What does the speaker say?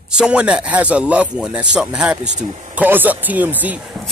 Someone that has a loved one that something happens to calls up TMZ.